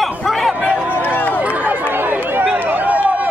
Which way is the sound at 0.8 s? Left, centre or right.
Left.